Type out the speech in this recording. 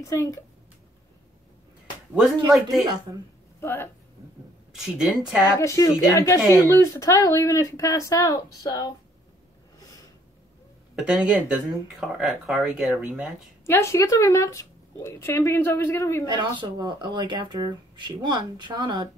Think. Can't Wasn't like they nothing. But she didn't tap. I guess you lose the title even if you pass out. So. But then again, doesn't Kairi get a rematch? Yeah, she gets a rematch. Champions always get a rematch. And also, well, like after she won, Shana